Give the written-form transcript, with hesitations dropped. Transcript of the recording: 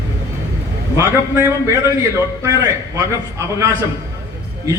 വഖഫ് നിയമം ഭേദഗതിയല്ല, ഒട്ടേറെ വഖഫ് അവകാശം.